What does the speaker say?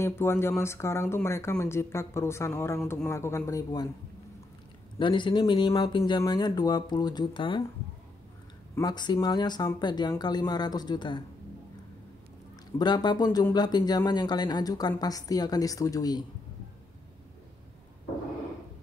Penipuan zaman sekarang tuh mereka menjiplak perusahaan orang untuk melakukan penipuan. Dan di sini minimal pinjamannya 20 juta, maksimalnya sampai di angka 500 juta. Berapapun jumlah pinjaman yang kalian ajukan pasti akan disetujui.